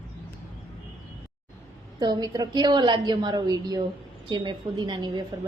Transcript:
તો મિત્રો, કેવો લાગ્યો મારો વિડીયો જે મેં ફુદીનાની વેફર?